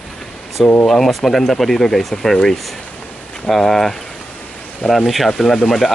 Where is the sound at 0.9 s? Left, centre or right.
Centre.